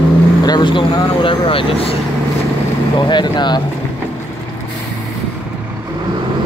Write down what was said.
Whatever's going on or whatever, I just go ahead and